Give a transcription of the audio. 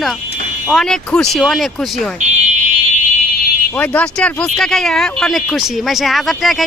অনেক খুশি, অনেক খুশি হয়। ওই 10 টাকার ফুচকা খাইয়া অনেক খুশি, মাসে 1000 টাকা খাই।